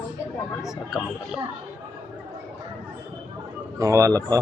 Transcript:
సాకమ్మ గారు మా వాళ్ళప్ప.